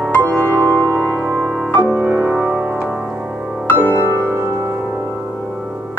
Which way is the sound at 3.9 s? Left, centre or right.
Right.